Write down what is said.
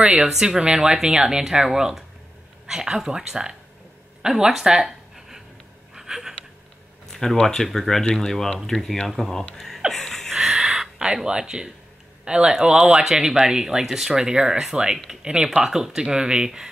Of Superman wiping out the entire world. I would watch that. I'd watch that. I'd watch it begrudgingly while drinking alcohol. I'd watch it. I'll watch anybody like destroy the earth, like any apocalyptic movie.